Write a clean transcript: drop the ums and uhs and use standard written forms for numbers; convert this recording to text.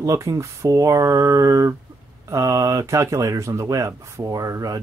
Looking for calculators on the web for